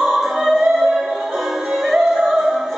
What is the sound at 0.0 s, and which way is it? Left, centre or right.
Music, centre.